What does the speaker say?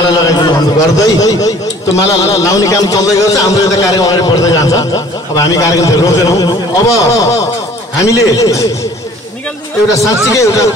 लगाइदिनु भन्नु गर्दै त्यो माला लाउने काम चल्दै गर्छ, हाम्रो यता कार्यक्रम अगाडि बढ्दै जान्छ। अब हामी कार्यक्रम रोक्दैनौँ। अब हामीले एउटा साँच्चीकै एउटा।